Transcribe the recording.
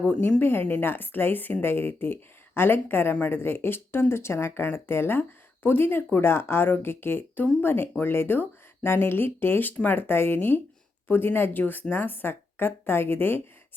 ಹಾಗೂ ನಿಂಬೆಹಣ್ಣಿನ ಸ್ಲೈಸಿಂದ ಈ ರೀತಿ ಅಲಂಕಾರ ಮಾಡಿದ್ರೆ ಎಷ್ಟೊಂದು ಚೆನ್ನಾಗಿ ಕಾಣುತ್ತೆ ಅಲ್ಲ. ಪುದೀನ ಕೂಡ ಆರೋಗ್ಯಕ್ಕೆ ತುಂಬಾ ಒಳ್ಳೆಯದು. ನಾನಿಲ್ಲಿ ಟೇಸ್ಟ್ ಮಾಡ್ತಾಯಿದ್ದೀನಿ ಪುದೀನ ಜ್ಯೂಸನ್ನ, ಸಖತ್ತಾಗಿದೆ.